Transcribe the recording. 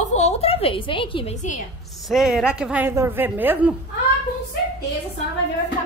Outra vez. Vem aqui, mãezinha. Será que vai resolver mesmo? Ah, com certeza. A senhora vai ver, vai ficar